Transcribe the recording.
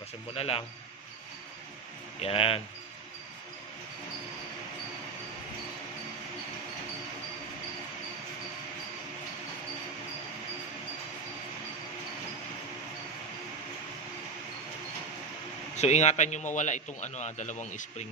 Basin mo na lang. Yan. So ingatan nyo mawala itong ano, dalawang spring.